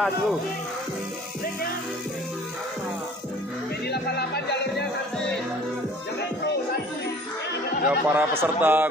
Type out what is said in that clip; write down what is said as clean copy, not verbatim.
Dulu. Ini 88 jalurnya santuy. Jangan pro, santuy. Ya, para peserta.